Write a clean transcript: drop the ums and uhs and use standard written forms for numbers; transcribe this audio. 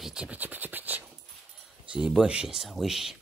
C'est des bons chiens, ça, oui.